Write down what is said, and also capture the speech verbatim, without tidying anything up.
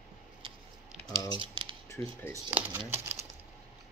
of toothpaste in here.